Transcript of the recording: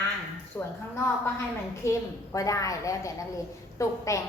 ง ส่วนข้างนอกก็ให้มันเข้มก็ได้แล้วแต่นักเรียนตกแต่ง